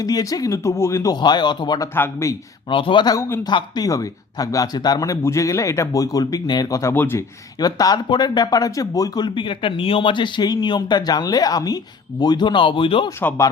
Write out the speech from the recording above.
দিয়েছে, কিন্তু তবুও কিন্তু হয় অথবাটা থাকবেই, মানে অথবা থাকুক কিন্তু থাকতেই হবে, থাকবে আছে। তার মানে বুঝে গেলে এটা বৈকল্পিক ন্যায়ের কথা বলছে। এবার তারপরের ব্যাপার হচ্ছে বৈকল্পিক একটা নিয়ম আছে, সেই নিয়মটা জানলে আমি বৈধ না অবৈধ সব বার।